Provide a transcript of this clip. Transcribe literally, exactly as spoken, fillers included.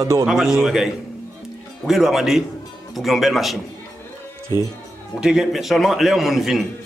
Dòmi. Mwen pral di w yon bagay. Ou gen dwa mande pou gen yon bèl machin. Ok. Ou te gen, men sèlman lè yon moun vin.